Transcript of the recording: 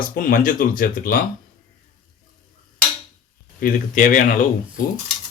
Spoon மஞ்சத்தூள் சேர்த்துக்கலாம். இதுக்கு தேவையான அளவு உப்பு.